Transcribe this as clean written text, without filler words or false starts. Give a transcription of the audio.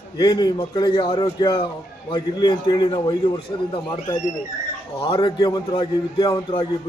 ಏನು ಈ ಮಕ್ಕಳಿಗೆ ಆರೋಗ್ಯವಾಗಿರಲಿ ಅಂತೇಳಿ ನಾವು 5 ವರ್ಷದಿಂದ ಮಾಡ್ತಾ ಇದ್ದೀವಿ. ಆರೋಗ್ಯವಂತರಾಗಿ, ವಿದ್ಯಾವಂತರಾಗಿ.